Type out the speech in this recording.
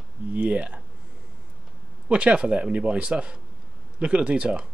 Yeah. Watch out for that when you're buying stuff. Look at the detail.